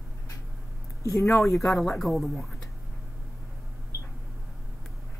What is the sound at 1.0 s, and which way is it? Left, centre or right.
Speech, left.